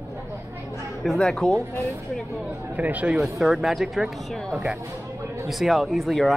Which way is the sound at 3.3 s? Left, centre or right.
Centre.